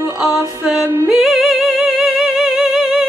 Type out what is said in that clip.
Offer me.